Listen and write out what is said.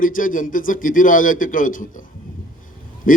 जनतेचा किती राग आहे ते कळत होतं. मी.